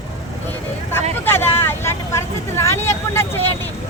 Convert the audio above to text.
ఇది తప్పు కదా, ఇలాంటి పరిస్థితి రానియకుండా చేయండి.